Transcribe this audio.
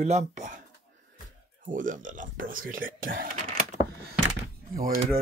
Lampa. Åh, den där lampan ska vi släcka. Jag har ju.